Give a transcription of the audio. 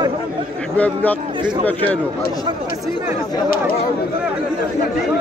أحبابنا فين ما كانوا.